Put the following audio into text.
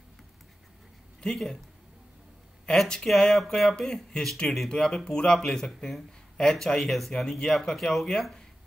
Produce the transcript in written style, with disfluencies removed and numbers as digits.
ठीक है। H क्या है आपका यहाँ पे? हिस्टिडीन, तो यहाँ पे पूरा आप ले सकते हैं HIS, यानी ये आपका क्या हो गया?